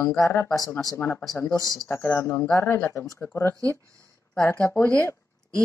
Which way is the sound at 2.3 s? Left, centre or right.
Centre.